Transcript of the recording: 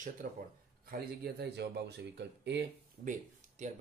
ક્ષેત્રફળ ખાલી જગ્યા થાય. જવાબ આવશે વિકલ્પ એ, 2. ત્યાર.